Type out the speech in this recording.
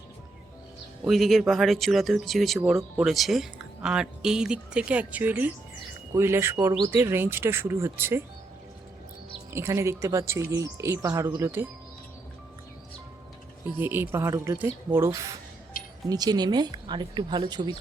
ওই দিকের পাহাড়ের চূড়াতেও কিছু কিছু বরফ পড়েছে। আর এই দিক থেকে অ্যাকচুয়ালি কৈলাস পর্বতের রেঞ্জটা শুরু হচ্ছে। এখানে দেখতে পাচ্ছ এই যে এই পাহাড়গুলোতে, এই যে এই পাহাড়গুলোতে বরফ। নিচে নেমে আর একটু ভালো ছবি।